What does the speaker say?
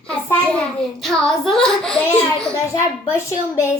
Ha, sen dedin. Taze. B arkadaşlar, Başak'ın B'si.